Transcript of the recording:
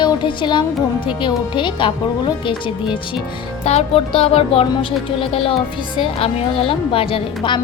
উঠেছিলাম, ঘুম থেকে উঠে কাপড়গুলো কেচে দিয়েছি। তারপর তো আবার বরমশাই চলে গেল অফিসে, আমিও গেলাম বাজারে।